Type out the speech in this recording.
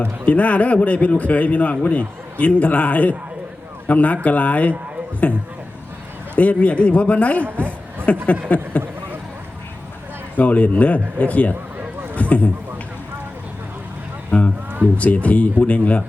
ปีหน้าเด้อผู้ใดเป็นลูกเขยพี่น้องผู้นี้กินก็หลาย น้ำหนักก็หลาย แต่เฮ็ดเวียกก็สิพอปานใด ก็เล่นเด้ออย่าเครียด ลูกเศรษฐีผู้หนึ่งแล้ว